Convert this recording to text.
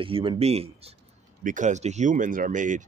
Human beings, because the humans are made.